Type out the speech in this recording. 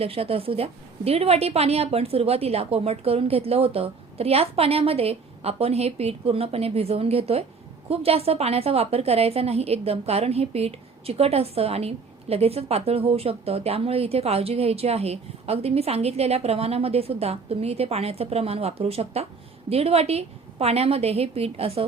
लक्षात असू द्या. 1.5 वाटी पाणी आपण सुरुवातीला कोमट करून घेतलं होतं, तर याच पाण्यामध्ये आपण हे पीठ पूर्णपणे भिजवून घेतोय. खूप जास्त पाण्याचा वापर करायचा नाही एकदम, कारण हे पीठ चिकट असतं आणि लगेचच पातळ होऊ शकतं, त्यामुळे इथे काळजी घ्यायची आहे. अगदी मी सांगितलेल्या प्रमाणामध्ये सुद्धा तुम्ही इथे पाण्याचं प्रमाण वापरू शकता. 1.5 वाटी पाण्यामध्ये हे पीठ असं.